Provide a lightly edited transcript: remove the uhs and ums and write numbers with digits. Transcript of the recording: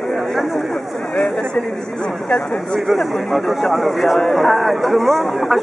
Ah, comment?